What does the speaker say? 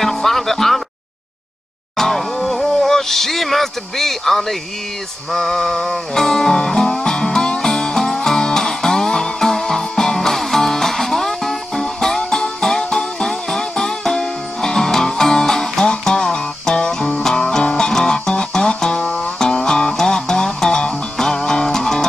Find her on. Oh, she must be on the east man.